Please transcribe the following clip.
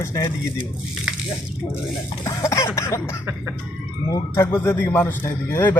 না এদিকে দিও। মুখ থাকবে যেদিকে মানুষ না এদিকে। এই।